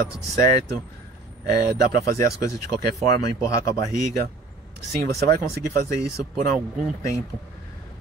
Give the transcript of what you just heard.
Tudo certo, dá pra fazer as coisas de qualquer forma, empurrar com a barriga. Sim, você vai conseguir fazer isso por algum tempo.